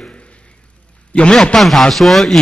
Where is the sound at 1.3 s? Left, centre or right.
Centre.